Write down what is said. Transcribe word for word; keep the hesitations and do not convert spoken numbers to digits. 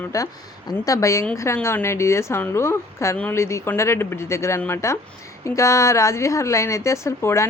అంత భయంకరంగా ఉన్నాయి డీజే సౌండ్లు. కర్నూలు ఇది కొండారెడ్డి బ్రిడ్జ్ దగ్గర అనమాట. ఇంకా రాజ్విహార్ లైన్ అయితే అసలు పోవడానికి.